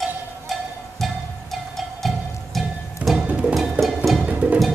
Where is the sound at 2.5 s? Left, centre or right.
Centre.